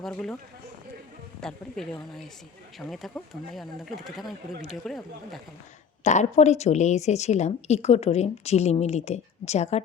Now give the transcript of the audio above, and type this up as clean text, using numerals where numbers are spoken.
খাবারগুলো তারপরে বেরোনো হয়েছি। সঙ্গে থাকো তোমরা, এই আনন্দগুলো দেখতে থাকো, আমি পুরো ভিডিও করে আপনাদের দেখাবো। তারপরে চলে এসেছিলাম ইকোট্যুরিজম ঝিলিমিলিতে। জায়গাটা।